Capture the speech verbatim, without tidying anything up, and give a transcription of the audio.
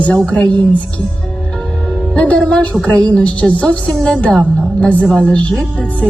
За українські. Недарма ж Україну ще зовсім недавно називали житницею.